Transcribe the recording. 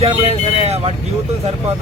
జన్మలైనా సరే వాడి జీవితం సరిపోదు.